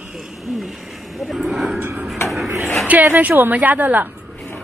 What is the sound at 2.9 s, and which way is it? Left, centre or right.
A woman's voice, right.